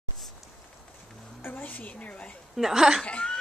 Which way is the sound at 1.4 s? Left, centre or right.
Left.